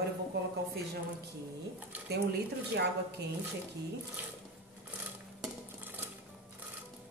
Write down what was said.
Agora eu vou colocar o feijão aqui. Tem 1 litro de água quente aqui.